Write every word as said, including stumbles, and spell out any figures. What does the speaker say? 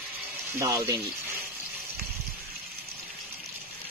डाल दें जी।